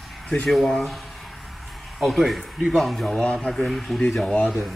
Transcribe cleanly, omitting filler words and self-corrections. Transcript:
这些蛙，哦对，绿霸王角蛙它跟蝴蝶角蛙的。